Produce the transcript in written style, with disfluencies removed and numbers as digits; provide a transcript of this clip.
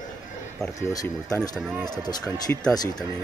Partidos simultáneos también en estas dos canchitas y también.